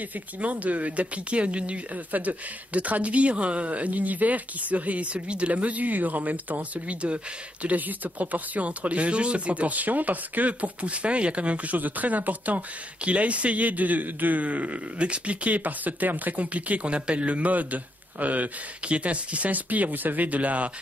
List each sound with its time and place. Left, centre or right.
0.1 s speech: right
7.6 s speech: right